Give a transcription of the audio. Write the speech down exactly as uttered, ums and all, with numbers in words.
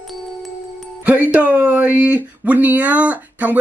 เฮ้ยเตย วันเนี้ยทาง